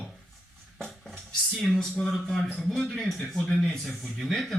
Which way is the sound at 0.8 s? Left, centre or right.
Centre.